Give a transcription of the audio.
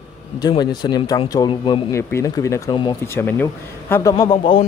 អញ្ចឹងបើខ្ញុំចង់ចូលមើលមុខងារពីរហ្នឹងគឺវានៅក្នុង More Feature menu។ ហើយបន្ទាប់មកបងប្អូន។